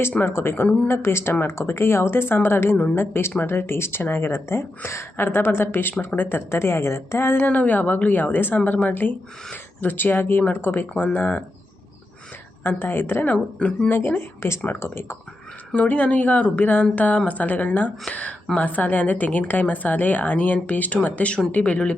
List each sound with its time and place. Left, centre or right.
0.2 s a woman's voice: left
1.5 s a woman's voice: left
5.1 s a woman's voice: left
7.4 s a woman's voice: left
12.6 s a woman's voice: left
13.2 s speech: left
13.9 s a woman's voice: left
15.7 s speech: left